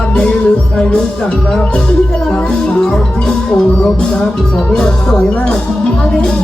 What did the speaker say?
านนี้หรือใครรู้จักนะครับ นางสาวที่โอรสนะครับสอง เนี่ยสวยมาก เอาดิ